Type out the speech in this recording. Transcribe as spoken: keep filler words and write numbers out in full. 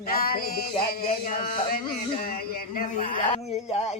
പേടിക്കാതെ. ഇല്ല.